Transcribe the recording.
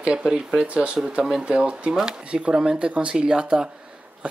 Che per il prezzo è assolutamente ottima, è sicuramente consigliata a